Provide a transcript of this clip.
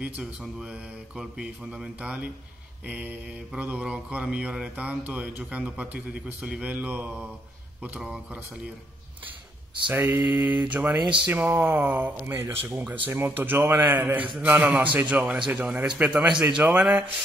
Che sono due colpi fondamentali, però dovrò ancora migliorare tanto e giocando partite di questo livello potrò ancora salire. Sei giovanissimo, o meglio, se comunque sei molto giovane, no, no, no, sei giovane, rispetto a me sei giovane.